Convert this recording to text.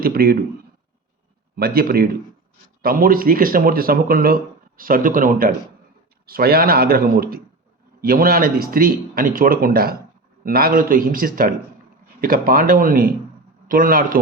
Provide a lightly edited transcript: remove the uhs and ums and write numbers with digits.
ప్రియుడు, మద్యప్రియుడు. తమ్ముడు శ్రీకృష్ణమూర్తి సముఖంలో సర్దుకుని ఉంటాడు. స్వయాన ఆగ్రహమూర్తి. యమునా నది స్త్రీ అని చూడకుండా నాగలతో హింసిస్తాడు. ఇక పాండవుల్ని తులనాడుతూ.